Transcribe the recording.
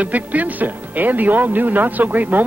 Olympic pin set. And the all-new Not So Great Moment.